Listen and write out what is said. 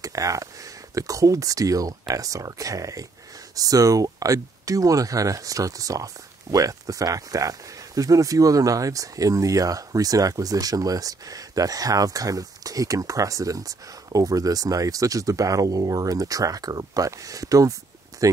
At the Cold Steel SRK. So I do want to kind of start this off with the fact that there's been a few other knives in the recent acquisition list that have kind of taken precedence over this knife, such as the Battlelore and the Tracker, but don't think